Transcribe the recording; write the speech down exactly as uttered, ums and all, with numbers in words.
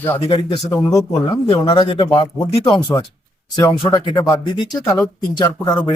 আধিকারিকদের সাথে অনুরোধ করলাম যে ওনারা যেটা বা- বর্ধিত অংশ আছে, সেই অংশটা কেটে বাদ দিয়ে দিচ্ছে, তাহলেও তিন চার ফুট আরো বেড়ে।